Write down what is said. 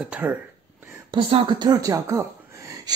Kathar. Phasā kathar jiakha,